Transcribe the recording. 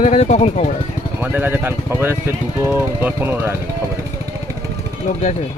আপনাদের কাছে কখন খবর আছে? আমাদের কাছে কাল খবর এসছে 2টো 10-15 আগে খবর এসছে। লোক গেছে?